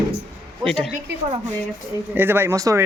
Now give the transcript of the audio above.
ওইটা বিক্রি করা হয়ে গেছে। এই যে ভাই মোস্তফা।